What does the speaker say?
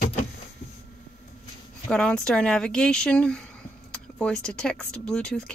Got OnStar navigation, voice to text, Bluetooth.